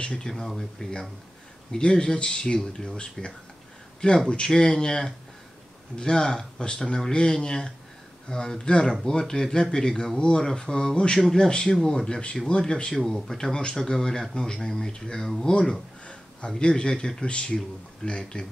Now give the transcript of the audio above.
Эти новые приемы? Где взять силы для успеха? Для обучения, для восстановления, для работы, для переговоров, в общем, для всего, для всего, для всего. Потому что, говорят, нужно иметь волю, а где взять эту силу для этой